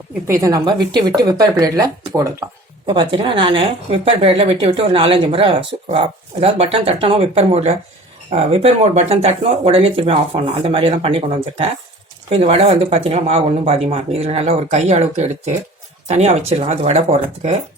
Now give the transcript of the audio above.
இப்போ இதை நம்ம விட்டு விட்டு விப்பர் பிளேட்டில் போடலாம். இப்போ பார்த்தீங்கன்னா நான் விப்பர் பிளேட்டில் விட்டு விட்டு ஒரு 4-5 முறை அதாவது பட்டன் தட்டணும், விப்பர் மோடில் விப்பர் மோட் பட்டன் தட்டணும், உடனே திரும்பி ஆஃப் பண்ணணும். அந்த மாதிரி தான் பண்ணி கொண்டு வந்துட்டேன். இப்போ இந்த வடை வந்து பார்த்திங்கன்னா மாவு ஒன்றும் பாதியமாக இருக்கும். இதில் நல்லா ஒரு கை அளவுக்கு எடுத்து தனியாக வச்சிடலாம், அது வடை போடுறதுக்கு.